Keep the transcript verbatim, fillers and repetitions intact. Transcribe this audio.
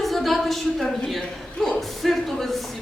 Згадати, що там є. Ну, сир то ви всі.